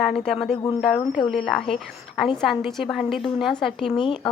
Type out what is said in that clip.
आणि त्यामध्ये गुंडाळून ठेवलेलं आहे. आणि चांदीची भांडी धुण्यासाठी मी.